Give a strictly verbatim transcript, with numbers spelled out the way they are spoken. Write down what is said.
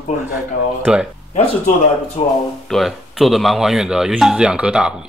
不能再高了。对，牙齿做的还不错哦。对，做的蛮还原的，尤其是这两颗大虎。